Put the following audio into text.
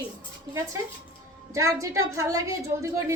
ঠিক আছে? যার যেটা ভাল লাগে জলদি করে।